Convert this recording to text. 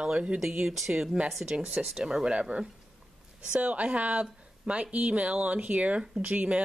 Or through the YouTube messaging system or whatever. So I have my email on here, Gmail.